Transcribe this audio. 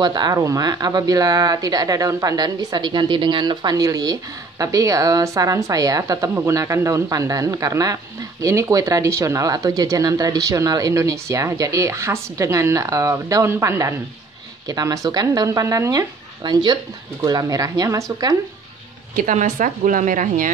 Buat aroma, apabila tidak ada daun pandan bisa diganti dengan vanili. Tapi saran saya tetap menggunakan daun pandan karena ini kue tradisional atau jajanan tradisional Indonesia. Jadi khas dengan daun pandan. Kita masukkan daun pandannya. Lanjut gula merahnya masukkan. Kita masak gula merahnya.